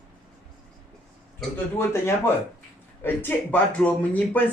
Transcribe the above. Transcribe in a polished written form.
Contoh 2 tanya apa? Encik Badrul menyimpan